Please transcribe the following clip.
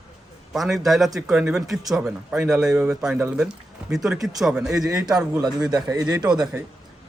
পানির ঢাইলা চেক করে নেবেন, কিচ্ছু হবে না। পানি ঢালে এইভাবে পানি ঢালবেন, ভিতরে কিচ্ছু হবে না। এই যে এই টার্ফগুলো যদি দেখাই, এই যে এটাও দেখাই।